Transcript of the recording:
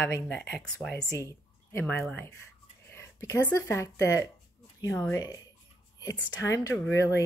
Having the XYZ in my life. Because of the fact that, you know, it's time to really